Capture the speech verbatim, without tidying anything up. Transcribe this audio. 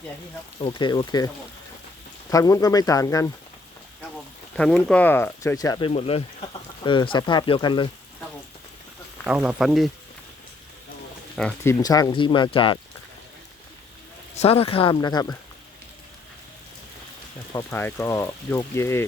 ใหญ่พี่ครับ โอเค โอเค ครับผม ทางนู้นก็ไม่ต่างกัน ครับผม ทางนู้นก็เฉอะแฉะไปหมดเลย เออ สภาพเดียวกันเลย ครับผม เอาหลับฝันดี อ่ะทีมช่างที่มาจากสารคามนะครับพ่อพายก็โยกเยก